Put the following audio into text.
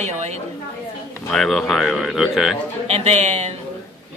Mylohyoid, okay. And then